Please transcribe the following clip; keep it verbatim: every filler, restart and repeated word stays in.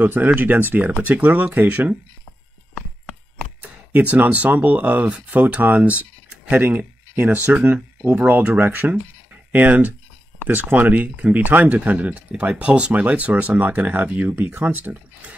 So it's an energy density at a particular location. It's an ensemble of photons heading in a certain overall direction, and this quantity can be time dependent. If I pulse my light source, I'm not going to have U be constant.